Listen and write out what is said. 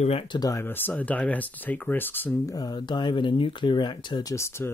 Reactor diver. So a diver has to take risks and dive in a nuclear reactor just to